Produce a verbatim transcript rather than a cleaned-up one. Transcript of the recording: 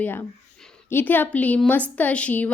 इथे आपली मस्त अशी.